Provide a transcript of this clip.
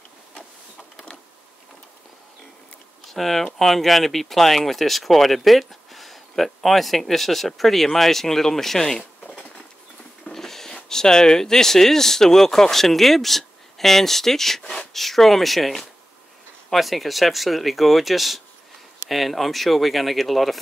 So I'm going to be playing with this quite a bit, but I think this is a pretty amazing little machine. So this is the Willcox and Gibbs hand stitch straw machine. I think it's absolutely gorgeous, and I'm sure we're going to get a lot of